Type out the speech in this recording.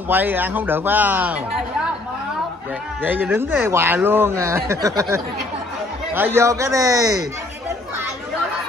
Quay ăn không được phải không? Vậy thì đứng cái hoài luôn à. Rồi vô cái đi.